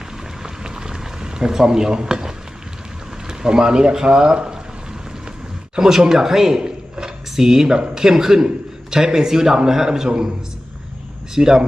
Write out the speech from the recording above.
ให้ความเหนียว ประมาณนี้นะครับ ท่านผู้ชมอยากให้สีแบบเข้มขึ้น ใช้เป็นซีอิ๊วดำนะฮะท่านผู้ชม ซีอิ๊วดำ